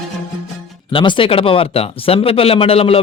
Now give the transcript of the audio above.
నమస్తే కడప వార్త. సంబేపల్లె మండలంలో.